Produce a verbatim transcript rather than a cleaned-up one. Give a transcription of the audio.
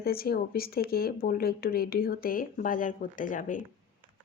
এসেছে অফিস থেকে, বললো একটু রেডি হতে, বাজার করতে যাবে।